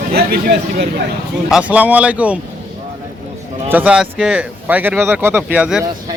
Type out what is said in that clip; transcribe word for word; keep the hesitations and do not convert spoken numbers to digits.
এর বেশি বেশি পারবে না। আসসালামু আলাইকুম চাচা, আজকে পাইকারি বাজার কত পেঁয়াজের?